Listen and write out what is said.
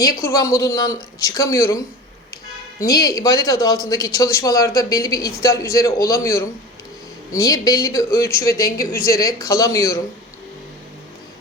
Niye kurban modundan çıkamıyorum? Niye ibadet adı altındaki çalışmalarda belli bir itidal üzere olamıyorum? Niye belli bir ölçü ve denge üzere kalamıyorum?